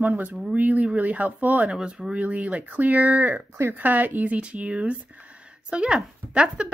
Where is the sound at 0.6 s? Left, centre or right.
Right.